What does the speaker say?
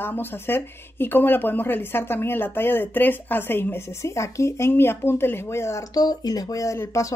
Vamos a hacer y cómo la podemos realizar también en la talla de 3 a 6 meses, ¿sí? Aquí en mi apunte les voy a dar todo y les voy a dar el paso.